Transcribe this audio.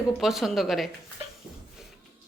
খুব পছন্দ করে।